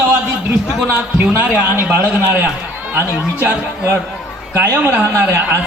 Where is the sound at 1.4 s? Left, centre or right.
Right.